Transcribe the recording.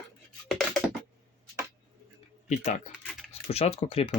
І так, спочатку кріпимо.